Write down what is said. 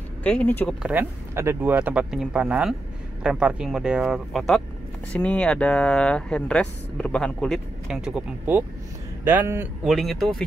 Oke, ini cukup keren. Ada dua tempat penyimpanan, rem parking model otot. Sini ada handrest berbahan kulit yang cukup empuk. Dan Wuling itu